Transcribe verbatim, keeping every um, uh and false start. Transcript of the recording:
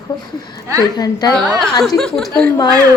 তো এখানটায় আজকে প্রথমবার।